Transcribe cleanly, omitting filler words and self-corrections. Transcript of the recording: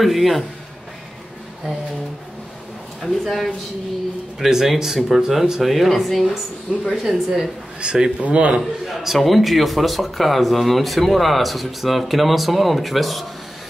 Gordinha. É, amizade. Presentes importantes aí, ó. Presentes importantes, é. Isso aí, mano, se algum dia eu for à sua casa, onde você morar, se você precisar, aqui na Mansão Maromba, tivesse.